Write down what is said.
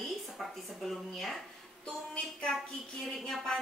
Seperti sebelumnya, tumit kaki kirinya.